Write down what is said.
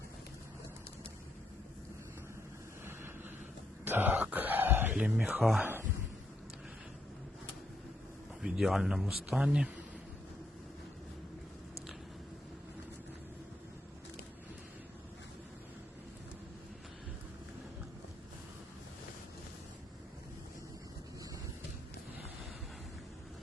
Так, лемеха в ідеальному стані.